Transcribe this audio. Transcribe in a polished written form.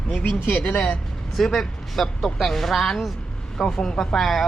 มีวินเทจด้วยเลย ซื้อไปแบบตกแต่งร้านกาแฟ